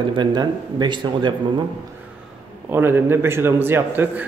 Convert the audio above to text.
Benden 5 tane oda yapmamı. O nedenle 5 odamızı yaptık.